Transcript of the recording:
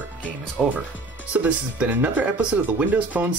Game is over. So this has been another episode of the Windows Phone.